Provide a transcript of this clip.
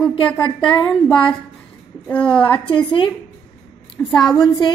क्या करता है, अच्छे से साबुन से।